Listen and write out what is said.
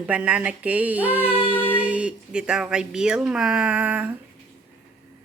Banana cake. Dito ako kay Vilma.